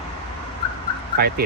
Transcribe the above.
ไฟติด